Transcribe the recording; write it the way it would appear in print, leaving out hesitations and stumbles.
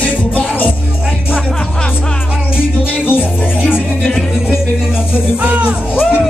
Bottles. I ain't one that follows. I don't read the labels. Keep it independent, pimping, and I'm flipping bagels.